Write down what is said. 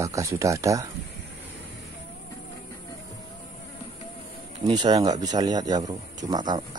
Apakah sudah ada? Ini saya nggak bisa lihat ya bro, cuma.